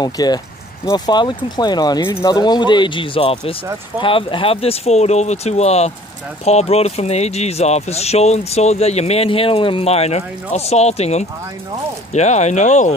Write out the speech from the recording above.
Don't care. I'm gonna file a complaint on you. Another one with the AG's office. That's fine. Have this forward over to Paul Broda from the AG's office. Show so that you're manhandling a minor, assaulting him. I know. Yeah, I know.